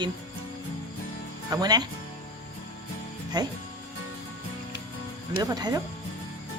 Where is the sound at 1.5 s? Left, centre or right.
Centre.